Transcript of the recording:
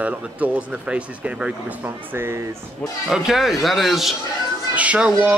A lot of the doors and the faces getting very good responses. Okay, that is show one.